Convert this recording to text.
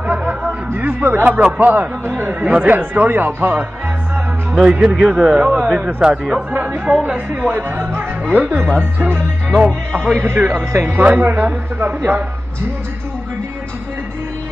You just put the camera on Potter. You just get a story out of Potter. No, he's going to give us a business idea. Don't put it on your phone, let's see what it... I will do, man. Chill. No, I thought you could do it at the same time. Can you?